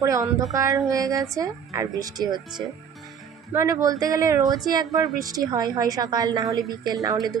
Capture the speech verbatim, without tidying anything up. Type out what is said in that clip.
করে অন্ধকার হয়ে গেছে আর বৃষ্টি হচ্ছে। মানে বলতে গেলে রোজই একবার বৃষ্টি হয়, হয় সকাল, না হলে বিকেল, না হলে।